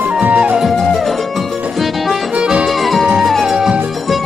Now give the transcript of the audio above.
(no speech)